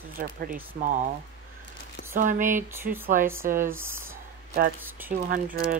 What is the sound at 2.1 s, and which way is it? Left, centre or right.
Speech, right.